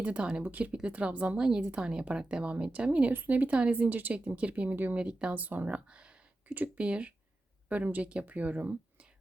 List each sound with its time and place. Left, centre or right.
0.0 s speech: centre
3.1 s speech: right
6.5 s speech: right
6.8 s speech: centre